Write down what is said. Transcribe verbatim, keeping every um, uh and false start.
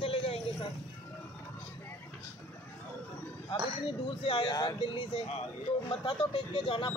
चले जाएंगे सर। अब इतनी दूर से आए सर, दिल्ली से, तो मत्था तो टेक के जाना।